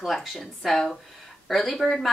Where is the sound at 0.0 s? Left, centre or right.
Centre.